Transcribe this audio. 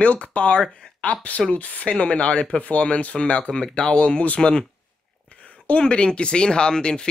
Milk Bar. Absolut phänomenale Performance von Malcolm McDowell, muss man unbedingt gesehen haben, den Film.